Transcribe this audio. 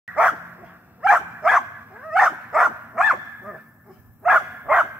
(no speech)